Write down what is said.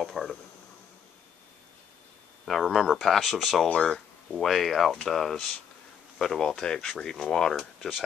Part of it. Now remember, passive solar way outdoes photovoltaics for heat and water. Just